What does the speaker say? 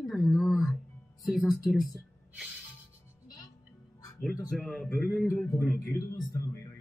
だよな。正座してるし。俺たちはブルムンド王国のギルドマスターの依頼。